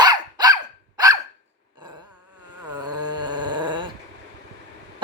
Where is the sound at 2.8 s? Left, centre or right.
Centre.